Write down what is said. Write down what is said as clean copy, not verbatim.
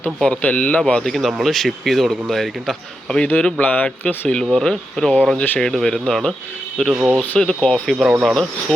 പുറത്തും എല്ലാ ഭാഗത്തേക്കും നമ്മൾ ഷിപ്പ് ചെയ്ത് കൊടുക്കുന്നതായിരിക്കും കേട്ടോ. അപ്പോൾ ഇതൊരു ബ്ലാക്ക്, സിൽവർ, ഒരു ഓറഞ്ച് ഷെയ്ഡ് വരുന്നതാണ്. ഇതൊരു റോസ്, ഇത് കോഫി ബ്രൗൺ ആണ്.